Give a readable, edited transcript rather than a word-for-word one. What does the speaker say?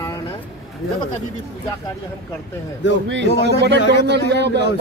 है। जब कभी भी पूजा कार्य हम करते हैं।